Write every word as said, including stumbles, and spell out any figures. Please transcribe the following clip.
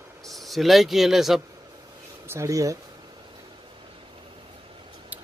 सिलाई किए सब साड़ी है।